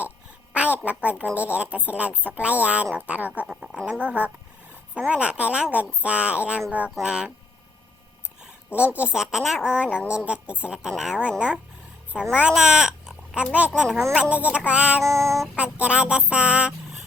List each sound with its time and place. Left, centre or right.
0.5 s a sound: right
1.2 s speech: right
3.4 s a woman's voice: centre
8.7 s speech: right
9.1 s a woman's voice: centre
9.6 s a woman's voice: centre
14.2 s speech: right
15.0 s child singing: right
15.5 s speech: right